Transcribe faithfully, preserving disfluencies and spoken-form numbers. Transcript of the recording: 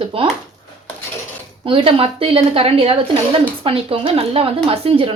உங்ககிட்ட மத்து இல்லை இந்த கரண்டி ஏதாவது வச்சு நல்லா மிக்ஸ் பண்ணிக்கோங்க. நல்லா வந்து மசிஞ்சிரும்.